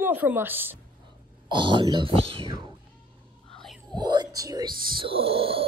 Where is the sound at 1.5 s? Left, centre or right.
Centre.